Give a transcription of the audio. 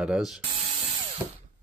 That is.